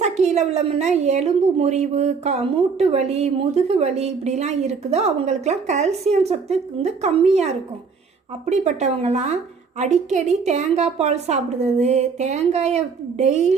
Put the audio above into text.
கீழே விழமுன்னா எலும்பு முறிவு, மூட்டு வலி, முதுகு வலி இப்படிலாம் இருக்குதோ அவங்களுக்கெல்லாம் கால்சியம் சத்து வந்து கம்மியாக இருக்கும். அப்படிப்பட்டவங்களாம் அடிக்கடி தேங்காய் பால் சாப்பிடுறது, தேங்காயை டெய்லி.